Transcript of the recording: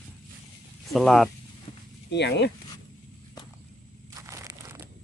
สลัด อีหยัง